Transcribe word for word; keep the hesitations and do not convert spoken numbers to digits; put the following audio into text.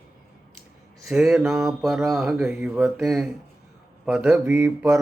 சேனாபராக இவதே பதவி.